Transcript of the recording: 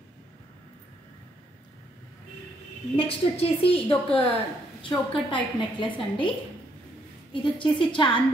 Next వచ్చేసి ఇది ఒక choker type necklace అండి. ఇది వచ్చేసి చాంద్.